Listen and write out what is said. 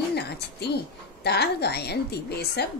नाचती। ताह गायंती, वे सब।